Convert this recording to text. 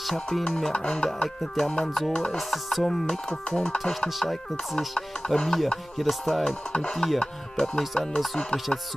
Ich hab ihn mir angeeignet, ja Mann, so ist es zum Mikrofon. Technisch eignet sich bei mir jeder Style und dir bleibt nichts anderes übrig, als zu